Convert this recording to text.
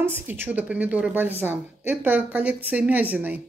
И чудо-помидоры бальзам. Это коллекция Мязиной.